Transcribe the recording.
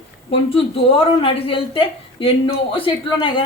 కొంచెం దూరం నడిచి వెళ్తే ఎన్నో చెట్లు ఉన్నాయి. కానీ.